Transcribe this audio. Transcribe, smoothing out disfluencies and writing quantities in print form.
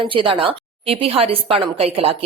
ചെയ്താണ് ടി.പി. ഹാരിസ് പണം കൈക്കലാക്കിയത്.